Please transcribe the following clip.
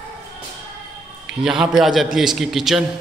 यहाँ पे आ जाती है इसकी किचन।